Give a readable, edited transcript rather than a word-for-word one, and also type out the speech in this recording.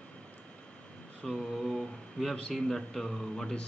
So we have seen that what is